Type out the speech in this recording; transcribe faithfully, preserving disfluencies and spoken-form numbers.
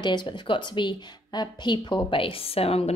Ideas, but they've got to be uh, people based. So I'm going